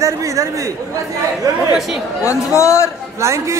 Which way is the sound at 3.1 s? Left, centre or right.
Right.